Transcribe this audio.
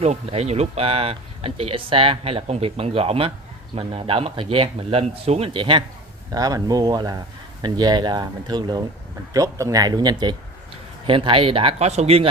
Luôn để nhiều lúc anh chị ở xa hay là công việc bận rộn á, mình đỡ mất thời gian mình lên xuống anh chị ha. Đó, mình mua là mình về là mình thương lượng, mình chốt trong ngày luôn nha anh chị. Hiện tại thì đã có sổ riêng rồi.